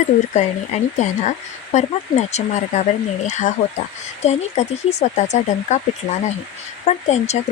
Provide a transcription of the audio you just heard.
दूर करणे आणि त्यांना परमात्म्याच्या मार्गावर नेणे हा होता. त्यांनी कधीही स्वतःचा डंका पिटला नाही. पण त्यांच्या.